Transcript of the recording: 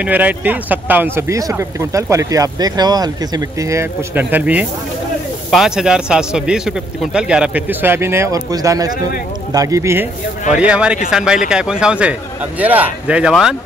Variety 5720 रुपये प्रति quintal. Quality आप देख रहे हो, हल्की सी मिट्टी है, कुछ डंठल भी है। 5720 रुपये प्रति क्विंटल। 1135 सोयाबीन है और कुछ दाना इसमें दागी भी है। और ये हमारे किसान भाई लेके आए, कौन सा से? अमझेरा। जय जवान।